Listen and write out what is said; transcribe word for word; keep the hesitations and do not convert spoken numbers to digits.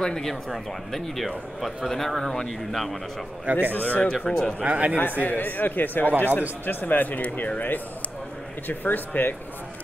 Playing the Game of Thrones one, then you do. But for the Netrunner one, you do not want to shuffle it. Okay. So there This is so are differences cool. between I, I need to see this. I, okay, so just, Hold on, I'll just... just imagine you're here, right? It's your first pick.